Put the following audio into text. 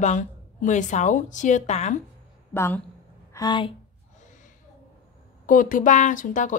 Bằng 16 chia 8 bằng 2. Cột thứ ba chúng ta có.